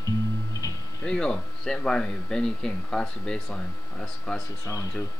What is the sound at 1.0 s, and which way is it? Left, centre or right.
Speech, centre.